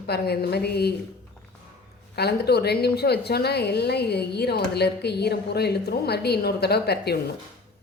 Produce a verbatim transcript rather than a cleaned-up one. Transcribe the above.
பாருங்கள், இந்த மாதிரி கலந்துட்டு ஒரு ரெண்டு நிமிஷம் வச்சோன்னா எல்லாம் ஈரம், அதில் இருக்க ஈரம் பூரா இழுத்துரும். மறுபடியும் இன்னொரு தடவை பரட்டி விடணும்.